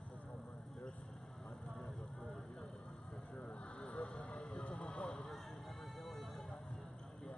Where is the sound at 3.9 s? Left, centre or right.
Left.